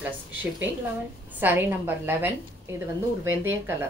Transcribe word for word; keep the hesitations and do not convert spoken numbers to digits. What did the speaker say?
Plus shipping. Eleven. Saree number eleven. இது வந்து ஒரு வெந்தய கலர்.